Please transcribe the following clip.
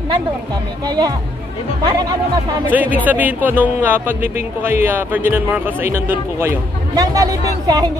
Nandoon kami. Kaya parang ano na sa amin. So ibig sabihin po nung paglibing po kay Ferdinand Marcos ay nandun po kayo? Nang nalibing siya, hindi.